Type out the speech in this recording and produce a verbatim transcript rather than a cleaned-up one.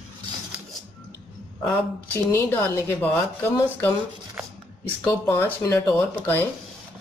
अब चीनी डालने के बाद कम से कम इसको पाँच मिनट और पकाएं।